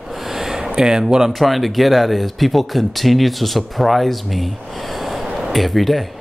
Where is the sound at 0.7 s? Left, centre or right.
Right.